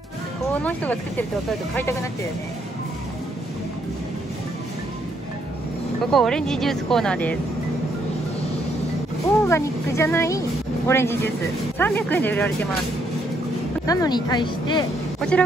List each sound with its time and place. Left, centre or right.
0.5 s a woman's voice: centre
6.1 s a woman's voice: centre
9.4 s speech: centre
13.8 s speech: centre
15.1 s speech: centre